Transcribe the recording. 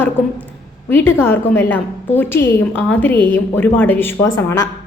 വീട്ടുകാർക്കുമെല്ലാം പോറ്റിയെയും ആതിരയെയും ഒരുപാട് വിശ്വാസമാണ്.